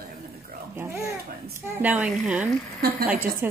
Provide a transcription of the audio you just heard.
I have another girl. Yeah. Twins. Knowing him, like just his.